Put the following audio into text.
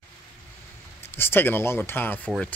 It's taking a longer time for it